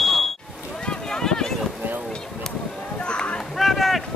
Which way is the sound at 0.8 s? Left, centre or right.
Centre.